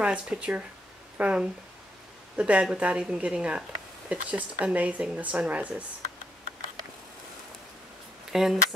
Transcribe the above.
Sunrise picture from the bed without even getting up. It's just amazing, the sunrises. And the